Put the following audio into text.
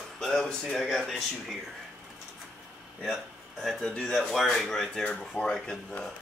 Well, we see I got an issue here. Yep, I have to do that wiring right there before I can.